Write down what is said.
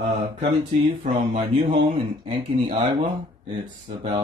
Coming to you from my new home in Ankeny, Iowa. It's about